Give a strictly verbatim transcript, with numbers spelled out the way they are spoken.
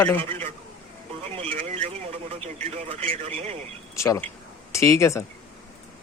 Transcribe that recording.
وی رکھ، اوہدا محلے والے وی کہہ دو ماڑا ماڑا چوکیدار رکھ لیا کرن۔ چلو ٹھیک ہے سر۔